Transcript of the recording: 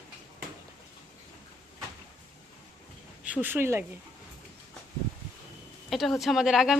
সুসুই লাগে। এটা হচ্ছে আমাদের আগামী।